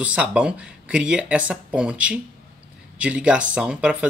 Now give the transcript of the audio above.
O sabão cria essa ponte de ligação para